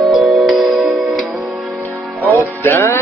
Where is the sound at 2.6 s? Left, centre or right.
Left.